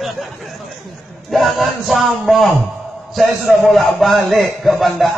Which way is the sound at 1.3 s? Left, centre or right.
Centre.